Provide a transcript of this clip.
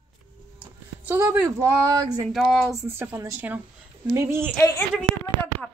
So there'll be vlogs and dolls and stuff on this channel. Maybe a interview with my dog Poppy.